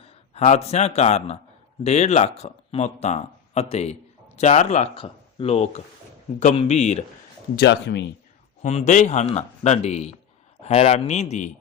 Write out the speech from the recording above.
حادثیاں کارن 1.5 لکھ موتاں اتے 4 لکھ لوک گمبھیر زخمی ہوندے ہن۔ ڈنڈی۔ حیرانی دی۔